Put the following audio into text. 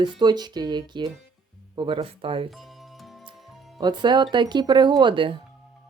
Листочки, які повиростають. Оце отакі пригоди.